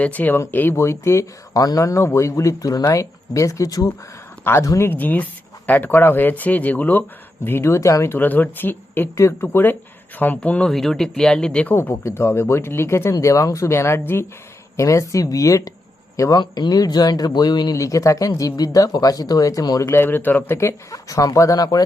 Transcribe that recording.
রয়েছে এবং এই বইতে অন্যান্য বইগুলির তুলনায় বেশ কিছু আধুনিক জিনিস অ্যাড করা হয়েছে, যেগুলো ভিডিওতে আমি তুলে ধরছি একটু একটু করে। সম্পূর্ণ ভিডিওটি ক্লিয়ারলি দেখেও উপকৃত হবে। বইটি লিখেছেন Debangshu Banerjee, MSc B Ed এবং নিট জয়েন্টের বইও ইনি লিখে থাকেন। জীববিদ্যা প্রকাশিত হয়েছে মৌলিক লাইব্রেরির তরফ থেকে, সম্পাদনা করে।